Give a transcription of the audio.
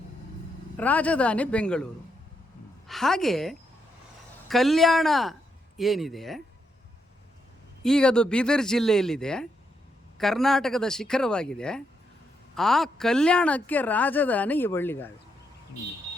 ರಾಜಧಾನಿ ಬೆಂಗಳೂರು. ಹಾಗೆ ಕಲ್ಯಾಣ ಏನಿದೆ, ಈಗದು ಬೀದರ್ ಜಿಲ್ಲೆಯಲ್ಲಿದೆ, ಕರ್ನಾಟಕದ ಶಿಖರವಾಗಿದೆ. ಆ ಕಲ್ಯಾಣಕ್ಕೆ ರಾಜಧಾನಿ ಈ ಬಳ್ಳಿಗಾವಿ.